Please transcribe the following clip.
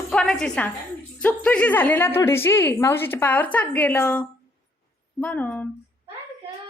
कोणाची सांग? चूक तुझी झाली ना थोडीशी, मावशीच्या पायावर चाक गेलं म्हणून.